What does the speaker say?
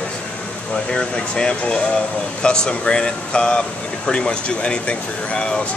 Well, here's an example of a custom granite top. You can pretty much do anything for your house.